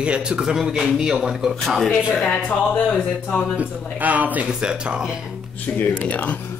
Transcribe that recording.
We had two, because I remember we gave Nia one to go to college. Is it that tall though? Is it tall enough to like? I don't think it's that tall. Yeah. She gave it. Yeah.